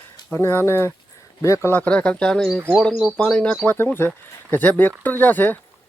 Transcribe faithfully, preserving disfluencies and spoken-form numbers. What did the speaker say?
અને આને બે કલાક રહે, કારણ કે આને ગોળનું પાણી નાખવાથી શું છે કે જે બેક્ટેરિયા છે.